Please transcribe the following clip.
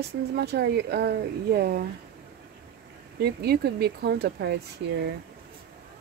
Persons match are yeah. You could be counterparts here.